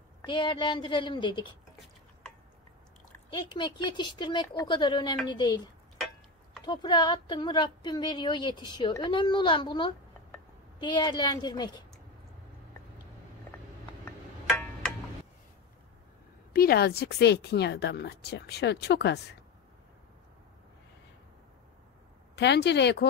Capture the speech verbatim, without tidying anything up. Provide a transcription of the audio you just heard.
Değerlendirelim dedik. Ekmek yetiştirmek o kadar önemli değil. Toprağa attın mı Rabbim veriyor, yetişiyor. Önemli olan bunu değerlendirmek. Birazcık zeytinyağı damlatacağım. Şöyle çok az. Tencereye koy.